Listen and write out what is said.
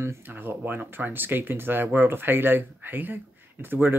And I thought, why not try and escape into the world of Halo? Halo? Into the world